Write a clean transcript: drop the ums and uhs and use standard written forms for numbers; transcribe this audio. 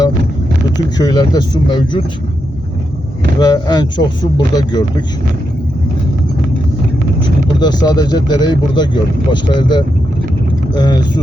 Bütün köylerde su mevcut ve en çok su burada gördük. Çünkü burada sadece dereyi burada gördük. Başka yerde su.